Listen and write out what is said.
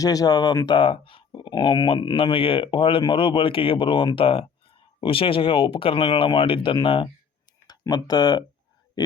ವಿಶೇಷವಾದಂಥ ನಮಗೆ ಹೊಳ್ಳಿ ಮರುಬಳಕೆಗೆ ಬರುವಂಥ ವಿಶೇಷ ಉಪಕರಣಗಳನ್ನ ಮಾಡಿದ್ದನ್ನು ಮತ್ತು.